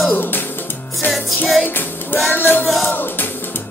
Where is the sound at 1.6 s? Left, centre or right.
Left.